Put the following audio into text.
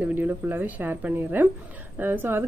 இந்த வீடியோவில் ஃபுல்லாகவே ஷேர் பண்ணிடுறேன். ஸோ.